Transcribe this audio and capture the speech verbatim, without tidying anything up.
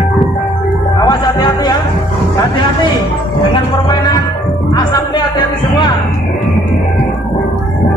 Awas, hati-hati ya, hati-hati dengan permainan asap ini, hati-hati semua.